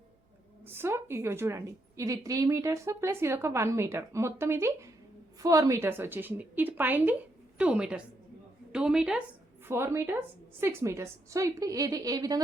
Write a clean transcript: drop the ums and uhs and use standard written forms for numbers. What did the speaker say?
So ఇగో చూడండి, ఇది 3 metres plus ఇది ఒక 1 మీటర్, మొత్తం ఇది 4 మీటర్స్ వచ్చేసింది. ఇది పైంది 2 meters, 2 meters, 4 meters, 6 meters. So ఇప్పుడు ఏది ఏ విధంగా